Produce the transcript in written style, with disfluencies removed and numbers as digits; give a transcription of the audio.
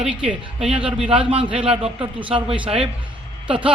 તરીકે અહીંયા આગળ બિરાજમાન થયેલા ડૉક્ટર તુષારભાઈ સાહેબ તથા.